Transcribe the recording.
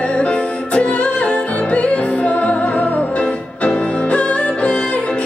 Done it before.